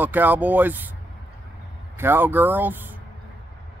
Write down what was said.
Cowboys, cowgirls.